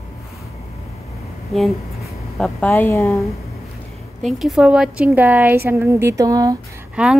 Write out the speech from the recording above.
Yan, papaya. Thank you for watching, guys. Hanggang dito.